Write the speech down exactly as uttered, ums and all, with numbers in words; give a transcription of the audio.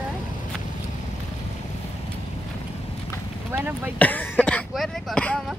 Bueno, pues yo que me acuerde cuando estaba más